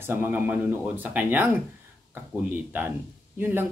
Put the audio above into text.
Sa mga manunood sa kanyang kakulitan. Yun lang.